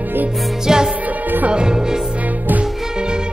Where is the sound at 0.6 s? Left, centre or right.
Centre.